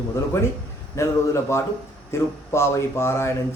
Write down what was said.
మొదలుకొని నెల రోజుల పాటు తిరుప్పావై పారాయణం.